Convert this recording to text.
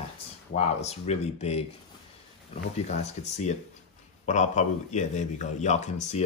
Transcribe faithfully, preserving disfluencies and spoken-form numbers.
Wow, it's really big. And I hope you guys could see it. But I'll probably, yeah, there we go. Y'all can see it.